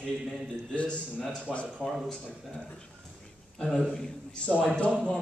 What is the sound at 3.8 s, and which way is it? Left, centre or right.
Speech, centre.